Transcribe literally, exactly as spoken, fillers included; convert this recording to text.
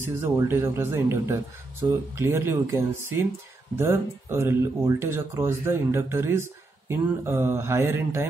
Is the voltage across the inductor. So clearly you can see the uh, voltage across the inductor is in uh, higher in time.